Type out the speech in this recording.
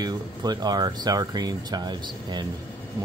Put our sour cream, chives, and